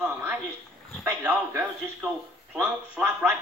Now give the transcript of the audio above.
I just expected all girls just go plunk, flop right.